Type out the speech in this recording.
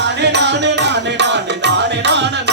நானே நானே நானே நானே நானே நானே.